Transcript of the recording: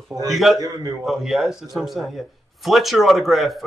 You got giving me one. Oh, he has? That's what I'm saying. Yeah. Fletcher autograph.